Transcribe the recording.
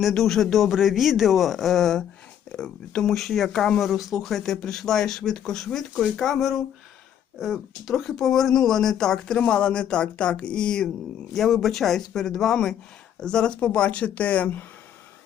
Не дуже добре відео, тому що я камеру, слухайте, прийшла і швидко-швидко, і камеру трохи повернула не так, тримала не так, так. І я вибачаюсь перед вами. Зараз побачите.